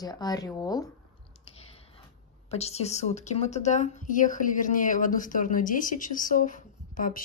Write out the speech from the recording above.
Орел. Почти сутки мы туда ехали, вернее, в одну сторону 10 часов.